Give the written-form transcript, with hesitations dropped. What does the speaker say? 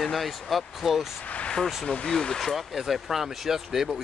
A nice up-close personal view of the truck, as I promised yesterday, but we